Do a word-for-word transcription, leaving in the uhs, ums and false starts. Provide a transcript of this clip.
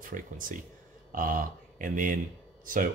frequency. Uh, and then, so.